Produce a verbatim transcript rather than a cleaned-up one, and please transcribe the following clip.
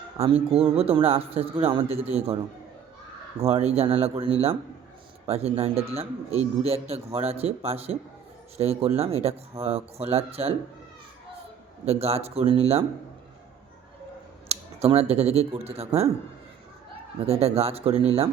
আমি করব, তোমরা আস্তে আস্তে করে আমার দিকে দেখে করো। ঘর এই জানালা করে নিলাম, পাশে লাইনটা দিলাম। এই দূরে একটা ঘর আছে পাশে, সেটাকে করলাম। এটা খোলার চাল, এটা গাছ করে নিলাম। তোমরা দেখে দেখে করতে থাকো। হ্যাঁ, দেখো এটা গাছ করে নিলাম।